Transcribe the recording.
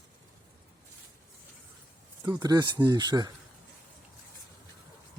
Тут рясніше.